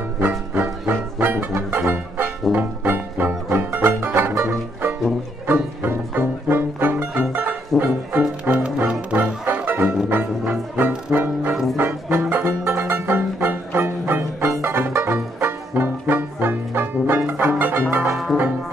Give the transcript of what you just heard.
(no speech)